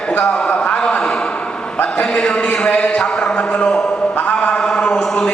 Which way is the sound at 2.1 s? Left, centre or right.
Centre.